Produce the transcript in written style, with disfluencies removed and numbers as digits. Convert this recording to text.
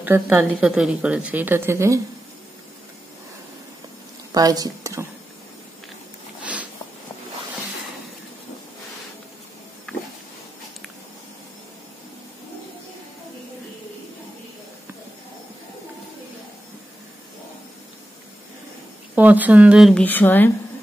একটা তালিকা তৈরি করেছে, এটা থেকে পাইচিত্র। পছন্দের বিষয়।